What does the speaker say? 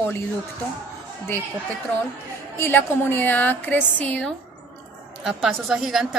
Poliducto de Ecopetrol, y la comunidad ha crecido a pasos agigantados.